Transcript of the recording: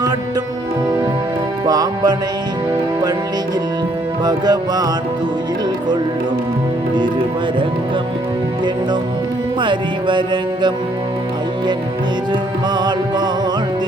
காட்டும் பாம்பனை பள்ளியில் பகவான் துயில் கொள்ளும் திருவரங்கம் என்னும் அறிவரங்கம் ஐயன் திருமால் வாழ்ந்து.